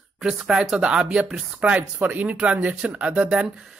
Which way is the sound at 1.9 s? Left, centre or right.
Right.